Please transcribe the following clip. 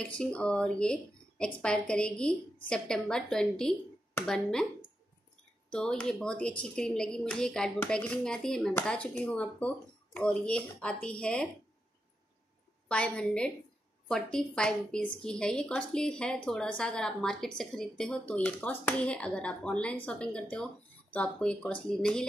और ये एक्सपायर करेगी सितंबर 21 में। तो ये बहुत ही अच्छी क्रीम लगी मुझे। कार्डबोर्ड पैकेजिंग में आती है, मैं बता चुकी हूँ आपको। और ये आती है 545 रुपीज़ की है। ये कॉस्टली है थोड़ा सा, अगर आप मार्केट से ख़रीदते हो तो ये कॉस्टली है, अगर आप ऑनलाइन शॉपिंग करते हो तो आपको ये कॉस्टली नहीं।